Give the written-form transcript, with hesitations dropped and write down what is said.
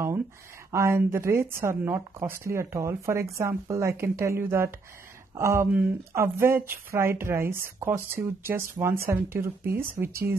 And the rates are not costly at all. For example, I can tell you that a veg fried rice costs you just 170 rupees, which is